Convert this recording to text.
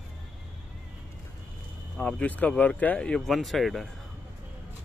आप जो इसका वर्क है ये वन साइड है।